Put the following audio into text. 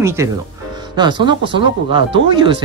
見てるの。だからその子その子がどういう